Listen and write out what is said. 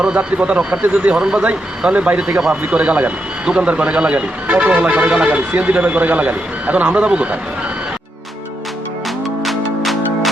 যাত্রী কথা রক্ষার্থে যদি হরন বাজাই, তাহলে বাইরে থেকে পাবলিক করে গালাগালি, দোকানদার করে গালাগালি, অটোওয়ালা করে গালাগালি, সিএনজি ড্রাইভার করে গালাগালি। এখন আমরা যাবো কোথায়?